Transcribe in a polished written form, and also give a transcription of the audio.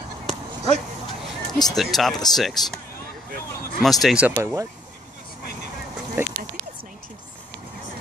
Right. It's the top of the sixth. Mustangs up by what? I think it's 19-7.